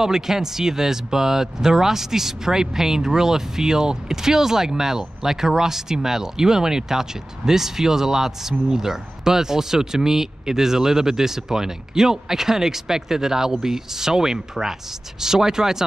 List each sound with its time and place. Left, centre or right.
0.0 s speech: centre